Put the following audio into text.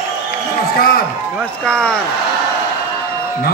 नमस्कार। नमस्कार।